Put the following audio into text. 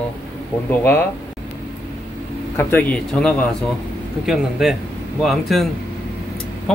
온도가 갑자기 전화가 와서 끊겼는데, 뭐 암튼.